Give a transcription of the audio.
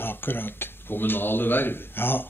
Akkurat. Kommunale verv. Ja.